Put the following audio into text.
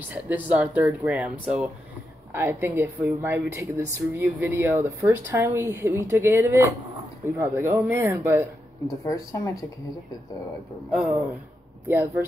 This is our third gram, so I think if we might be taking this review video the first time we took a hit of it, we probably like, oh man, but the first time I took a hit of it though, I burned my throat. Yeah, the first.